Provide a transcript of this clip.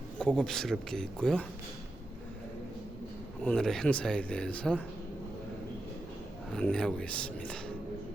고급스럽게 있고요. 오늘의 행사에 대해서 안내하고 있습니다.